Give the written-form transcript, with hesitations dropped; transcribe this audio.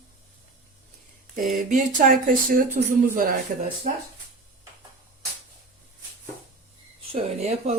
Bir çay kaşığı tuzumuz var arkadaşlar. Şöyle yapalım.